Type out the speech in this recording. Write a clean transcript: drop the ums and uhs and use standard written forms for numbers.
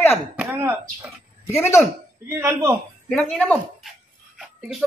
Yan. Kaya nga. Sige, Mindon. Sige, kalbo. Pinangina mo. Tigas.